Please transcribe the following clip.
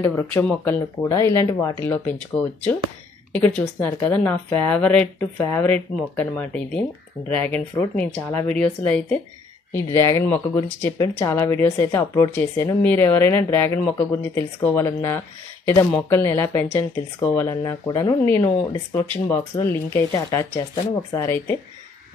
వృక్ష మొక్కలను కూడా ఇలాంటి వాటిల్లో పెంచుకోవచ్చు. ఇక్కడ చూస్తున్నారు కదా, నా ఫేవరెట్ మొక్క అనమాట ఇది డ్రాగన్ ఫ్రూట్. నేను చాలా వీడియోస్లో అయితే ఈ డ్రాగన్ మొక్క గురించి చెప్పాను, చాలా వీడియోస్ అయితే అప్లోడ్ చేశాను. మీరు ఎవరైనా డ్రాగన్ మొక్క గురించి తెలుసుకోవాలన్నా లేదా మొక్కల్ని ఎలా పెంచాలని తెలుసుకోవాలన్నా కూడాను నేను డిస్క్రిప్షన్ బాక్స్లో లింక్ అయితే అటాచ్ చేస్తాను, ఒకసారి అయితే.